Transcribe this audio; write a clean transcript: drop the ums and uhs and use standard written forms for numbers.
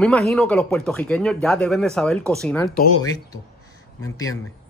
Me imagino que los puertorriqueños ya deben de saber cocinar todo esto, ¿me entiendes?